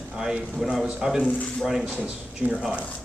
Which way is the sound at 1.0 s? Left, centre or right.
Centre.